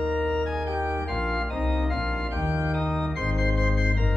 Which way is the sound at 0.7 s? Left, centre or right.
Centre.